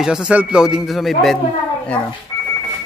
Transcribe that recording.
Siya sa self-loading doon sa may bed. Ayan o.